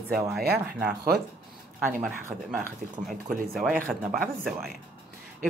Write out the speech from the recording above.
الزوايا راح ناخذ، أنا ما أخذت لكم عند كل الزوايا، أخذنا بعض الزوايا.